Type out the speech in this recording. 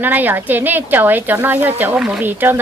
No na yom, ces nej caum cov no yog cov ua movie rau.